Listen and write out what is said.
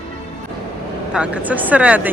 Так, а це всередині.